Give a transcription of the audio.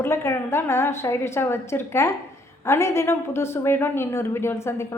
உருளைக்கிழங்கு தான் நான் சைடிஷாக வச்சுருக்கேன். அனுதினம் புது சுவையுடன் இன்னொரு வீடியோவில் சந்திக்கலாம்.